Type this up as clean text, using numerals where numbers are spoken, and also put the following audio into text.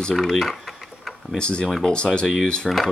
Is a really, I mean, this is the only bolt size I use for